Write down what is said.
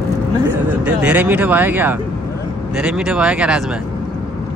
धेरै मिठो भयो क्या, धेरै मिठो भयो क्या राजमा।